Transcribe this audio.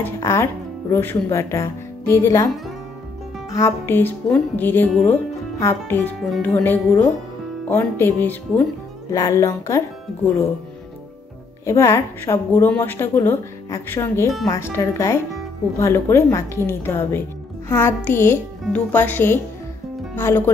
আর রসুন বাটা। দিয়ে দিলাম হাফ টিস্পুন জিরে গুঁড়ো, হাফ টিস্পুন ধনে গুঁড়ো, 1 টেবিল স্পুন লাল লঙ্কার গুঁড়ো। এবার সব গুঁড়ো মশলাগুলো একসঙ্গে মাছটার গায়ে খুব ভালো করে মাখিয়ে নিতে হবে। হাত দিয়ে দুপাশে ভালো করে।